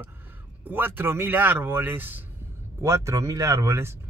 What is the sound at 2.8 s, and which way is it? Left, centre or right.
Speech, right.